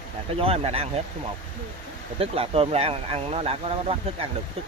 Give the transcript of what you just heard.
Là cái gió em đã ăn hết số 1. Thì tức là tôm đã ăn nó đã có bắt thức ăn được thức.